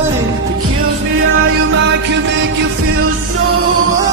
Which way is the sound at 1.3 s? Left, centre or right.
Right.